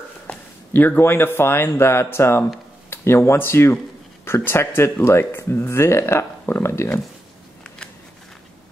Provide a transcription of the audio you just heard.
You're going to find that, you know, once you protect it like this, what am I doing?